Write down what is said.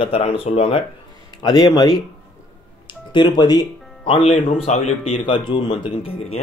தராங்கன்னு சொல்லுவாங்க. அதே மாதிரி திருப்பதி online rooms availability இருக்கா ஜூன் மந்த்துக்குன்னு கேட்குறீங்க.